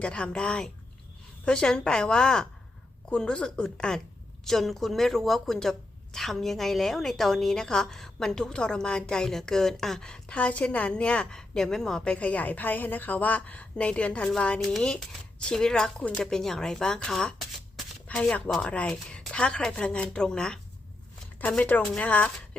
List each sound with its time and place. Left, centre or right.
0.0 s a woman's voice: left
10.3 s a woman's voice: left; by 12.1 s centre
12.1 s a woman's voice: left
21.6 s a woman's voice: left